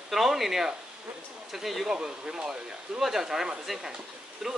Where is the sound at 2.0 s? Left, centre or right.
Centre.